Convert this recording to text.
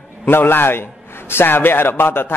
នៅឡើយ។ សាវករបស់តថា